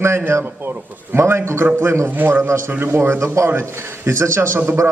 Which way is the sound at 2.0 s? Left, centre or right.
Right.